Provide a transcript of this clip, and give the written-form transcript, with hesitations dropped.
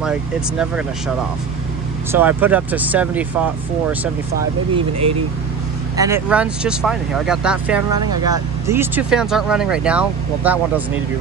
Like, it's never gonna shut off. So I put it up to 74, 75, maybe even 80, and it runs just fine in here. I got that fan running. I got these two fans aren't running right now. Well, that one doesn't need to be